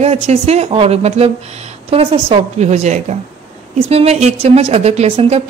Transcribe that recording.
अच्छे से और मतलब थोड़ा सा सॉफ्ट भी हो जाएगा। इसमें मैं 1 चम्मच अदरक लहसुन का।